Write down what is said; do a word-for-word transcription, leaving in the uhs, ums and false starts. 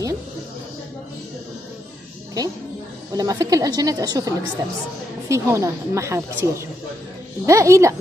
Okay، ولما افك ال alginate أشوف ال steps، وفي هنا المحا كثير، الباقي لا.